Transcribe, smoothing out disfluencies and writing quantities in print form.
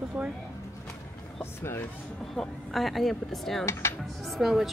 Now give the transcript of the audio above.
Before? Smell it. I need to put this down. Smell which.